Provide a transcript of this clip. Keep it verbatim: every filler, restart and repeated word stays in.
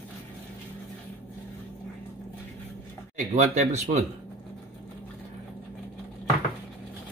Egg, one tablespoon.